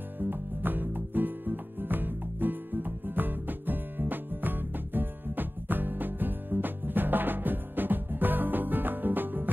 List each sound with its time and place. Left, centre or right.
0.2 s music: right